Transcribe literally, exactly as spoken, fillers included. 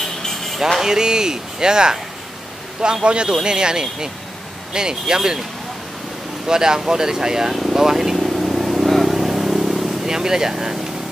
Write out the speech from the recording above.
Jangan iri, ya nggak? Tuh angpaunya tuh, nih nih nih nih. Nih nih, diambil nih. Tuh ada angpau dari saya, bawah ini. Ini ambil aja. Nah.